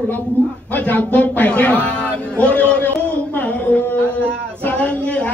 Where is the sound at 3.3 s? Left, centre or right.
Left.